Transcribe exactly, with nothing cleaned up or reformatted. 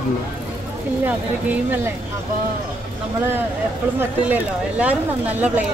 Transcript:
ഇല്ല, അതൊരു ഗെയിമല്ലേ. അപ്പോൾ നമ്മൾ എപ്പോഴും പറ്റില്ലല്ലോ. എല്ലാവരും നല്ല പ്ലേയേഴ്സ്.